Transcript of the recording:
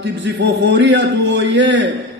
Την ψηφοφορία του ΟΗΕ.